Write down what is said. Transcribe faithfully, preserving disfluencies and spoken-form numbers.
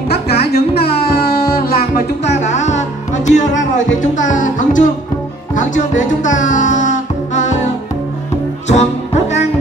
Tất cả những uh, làng mà chúng ta đã uh, chia ra rồi thì chúng ta khẩn trương, khẩn trương để chúng ta uh, soạn thức ăn.